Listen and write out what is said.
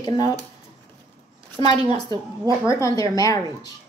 Picking up. Somebody wants to work on their marriage.